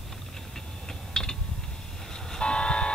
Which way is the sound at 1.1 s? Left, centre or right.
Centre.